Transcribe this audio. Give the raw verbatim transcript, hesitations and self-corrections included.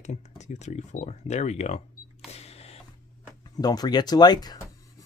Two, three, four. There we go. Don't forget to like.